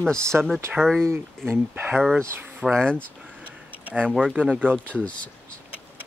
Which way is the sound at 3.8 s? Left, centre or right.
Right.